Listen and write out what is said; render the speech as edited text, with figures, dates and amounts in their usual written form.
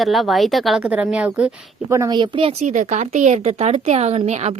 வயிற்ற கலக்குது ரம்யாவுக்கு. இப்போ நம்ம எப்படியாச்சும் இதை கார்த்திகேயர்கிட்ட தடுத்தே ஆகணுமே. அப்படி.